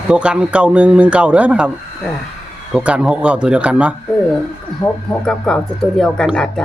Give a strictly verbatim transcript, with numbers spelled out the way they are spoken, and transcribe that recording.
ตัวกันเก้าหนึ่งหนึ่งเก้าเด้อนะครับ ค่ะ ตัวกันหกเก้าตัวเดียวกันเนาะ เออหกหกกับเก้าจะตัวเดียวกันอาจจะ